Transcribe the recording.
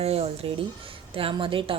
आहे ऑलरेडी, त्यामध्ये.